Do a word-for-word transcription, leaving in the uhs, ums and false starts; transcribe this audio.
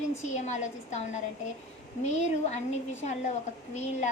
గురించి ఏం ఆలోచిస్తూ ఉన్నారంటే, మీరు అన్ని విషయాల్లో ఒక క్వీన్.